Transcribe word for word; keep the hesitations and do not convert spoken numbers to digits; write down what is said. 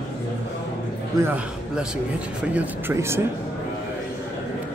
We are blessing it for you, Tracy.